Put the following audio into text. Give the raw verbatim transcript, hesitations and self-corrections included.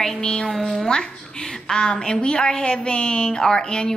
Right now. Um, and we are having our annual